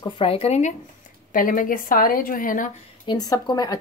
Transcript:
को फ्राई करेंगे। पहले मैं ये सारे जो है ना, इन सबको मैं।